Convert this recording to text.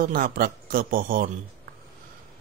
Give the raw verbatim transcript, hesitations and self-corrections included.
nabrak ke pohon.